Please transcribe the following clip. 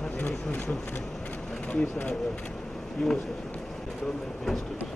These are EO sir, endowment ministers.